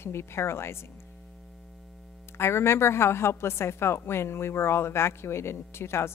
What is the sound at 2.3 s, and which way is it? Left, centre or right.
A woman's voice, left.